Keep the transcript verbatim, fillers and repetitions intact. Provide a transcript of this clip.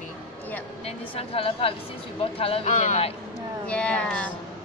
Yep. Then this one color part, since we both color, we can like Yeah.